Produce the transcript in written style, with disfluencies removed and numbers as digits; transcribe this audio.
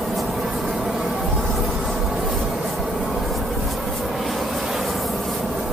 (no speech)